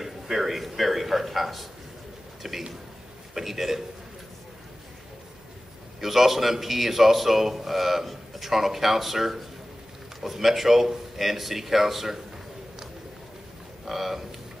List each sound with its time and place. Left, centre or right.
0.0 s a man's voice: centre
5.9 s a man's voice: centre
13.8 s a man's voice: centre